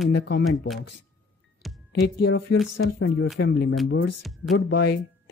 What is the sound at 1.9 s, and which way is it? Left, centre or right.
Speech, left.